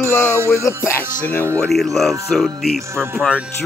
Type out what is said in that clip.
Love with a passion and what he loved so deep for part.